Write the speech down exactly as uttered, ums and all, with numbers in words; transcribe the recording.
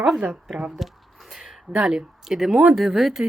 Правда? Правда. Далі ідемо дивитися.